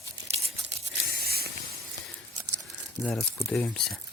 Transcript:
Зараз подивимося.